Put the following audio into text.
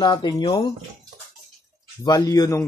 Natin yung value ng